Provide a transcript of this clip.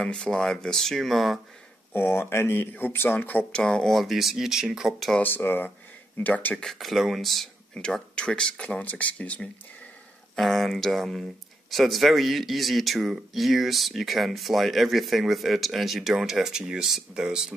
Fly the Syma or any Hubsan copter or these Eachine copters, Inductrix clones, excuse me. And so it's very easy to use. You can fly everything with it, and you don't have to use those